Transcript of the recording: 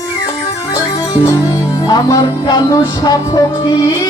আমার কালু সাফকি।